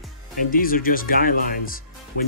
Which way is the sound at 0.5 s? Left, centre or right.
Left.